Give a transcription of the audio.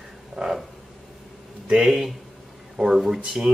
day or routine.